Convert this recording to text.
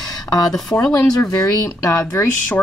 The forelimbs are very, very short.